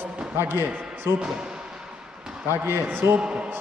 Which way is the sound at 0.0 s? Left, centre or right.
Right.